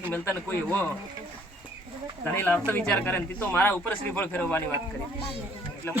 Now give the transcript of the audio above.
મિલતા ને કોઈ એવો ધણી લાવતો વિચાર કરે ને તે તો મારા ઉપર શ્રીફળ ફેરવવાની વાત કરી. એટલે.